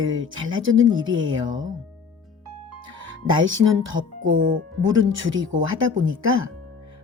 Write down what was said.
잘라주는 일이에요. 날씨는 덥고 물은 줄이고 하다 보니까.